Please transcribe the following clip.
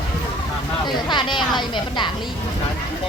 เออ ท่าแดงเลยแม่เป็นด่างลิง.